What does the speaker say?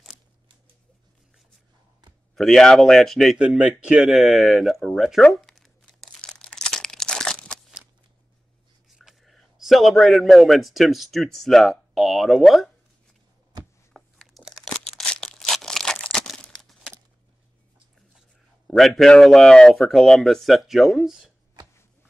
For the Avalanche, Nathan MacKinnon, retro. Celebrated Moments, Tim Stützle, Ottawa. Red parallel for Columbus, Seth Jones.